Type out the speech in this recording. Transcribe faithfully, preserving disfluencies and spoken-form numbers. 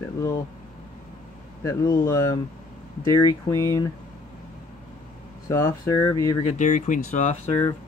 That little, that little um, Dairy Queen soft serve. You ever get Dairy Queen soft serve?